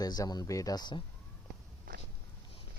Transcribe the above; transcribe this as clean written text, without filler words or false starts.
যেমন বেড আছে।